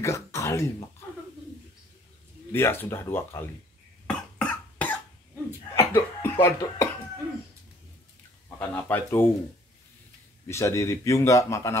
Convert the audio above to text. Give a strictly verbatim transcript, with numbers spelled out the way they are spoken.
Tiga kali makan. Dia sudah dua kali. Aduh, aduh. Makan apa itu? Bisa di-review nggak makan?